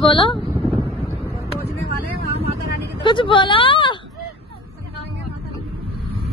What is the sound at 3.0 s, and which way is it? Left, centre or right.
Speech, centre.